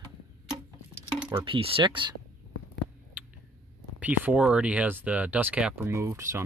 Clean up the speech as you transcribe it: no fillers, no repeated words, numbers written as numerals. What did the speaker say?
Or P6. P4 already has the dust cap removed, so I'm